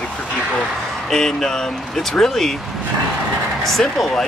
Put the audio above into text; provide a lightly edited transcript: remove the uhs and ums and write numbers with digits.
For people, and it's really simple.